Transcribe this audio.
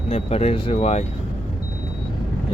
Не переживай.